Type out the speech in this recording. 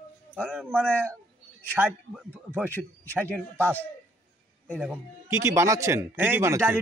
মানে 60 65, 60-এর 5 এইরকম। কি কি বানাচ্ছেন? কি কি বানাচ্ছেন?